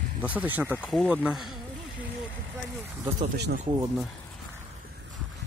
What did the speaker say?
Достаточно так холодно. Достаточно холодно.